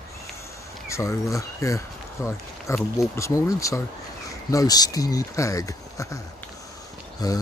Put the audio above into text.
So yeah, I haven't walked this morning, so no steamy peg.